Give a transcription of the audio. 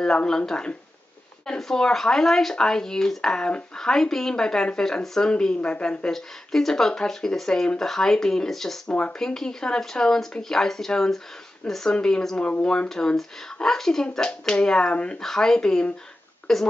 Long, long time. And for highlight, I use Highbeam by Benefit and Sunbeam by Benefit. These are both practically the same. The Highbeam is just more pinky kind of tones, pinky icy tones, and the Sunbeam is more warm tones. I actually think that the Highbeam is more